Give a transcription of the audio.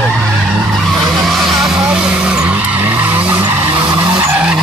(no speech)